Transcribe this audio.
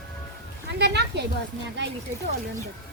અંદર નાખીએ બસ, ત્યાં ગાયું છે જો ઓલું અંદર.